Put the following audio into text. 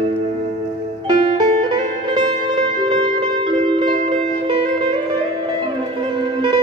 (no speech)